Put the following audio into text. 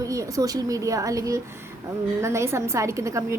ഈ social media അല്ലെങ്കിൽ നന്നായി സംസാരിക്കുന്ന.